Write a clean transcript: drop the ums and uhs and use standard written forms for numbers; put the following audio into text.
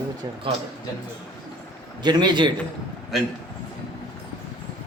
కాదు, జనమేజయుడు. రండి.